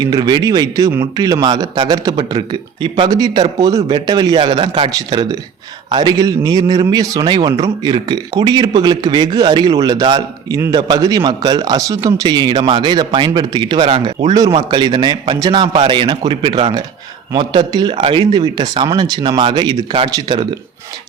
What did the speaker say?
இன்று வெடி வைத்து முற்றிலுமாக தகர்க்கப்பட்டிருக்கு. இப்பகுதி தற்போது வெட்டவெளியாக தான் காட்சி தருது. அருகில் நீர் நிரம்பிய சுனை ஒன்றும் இருக்கு. குடியிருப்புகளுக்கு வெகு அருகில் உள்ளதால் இந்த பகுதி மக்கள் அசுத்தம் செய்யும் இடமாக இதை பயன்படுத்திக்கிட்டு வராங்க. உள்ளூர் மக்கள் இதனை பஞ்சனாம்பாறை என குறிப்பிடுறாங்க. மொத்தத்தில் அழிந்துவிட்ட சமண சின்னமாக இது காட்சி தருது.